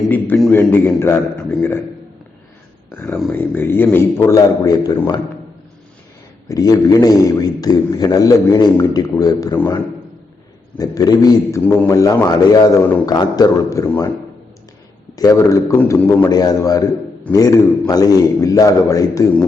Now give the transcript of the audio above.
வேண்டி பின் வேண்டுகின்றார் அப்படிங்கிறார். நம்ம பெரிய மெய்ப்பொருளாக இருக்கக்கூடிய பெருமான், பெரிய வீணையை வைத்து மிக நல்ல வீணை மீட்டிக்கூடிய பெருமான், இந்த பிறவி துன்பமெல்லாம் அடையாதவனும் காத்தருள் பெருமான், தேவர்களுக்கும் துன்பம் அடையாதவாறு மேரு மலையை வில்லாக வளைத்து.